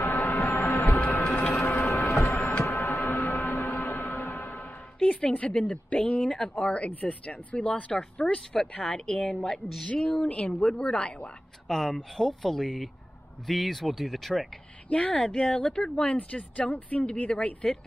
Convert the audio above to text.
These things have been the bane of our existence. We lost our first foot pad in, what, June in Woodward, Iowa. Hopefully these will do the trick. Yeah, the Lippert ones just don't seem to be the right fit.